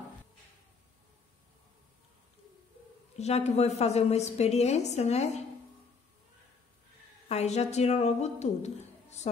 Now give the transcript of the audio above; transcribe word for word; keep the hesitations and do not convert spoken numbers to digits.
Já que vou fazer uma experiência, né? Aí já tira logo tudo. Só.